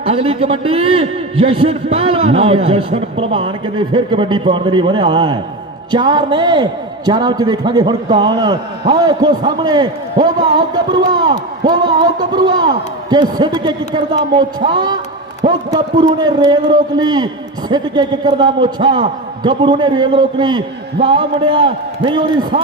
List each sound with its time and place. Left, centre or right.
0.0 s a man's voice: right